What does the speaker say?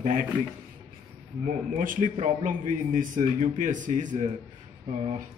Battery. Mostly problem in this UPS is